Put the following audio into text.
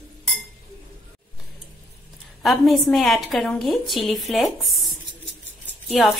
अब मैं इसमें ऐड करूंगी चिली फ्लेक्स। ये।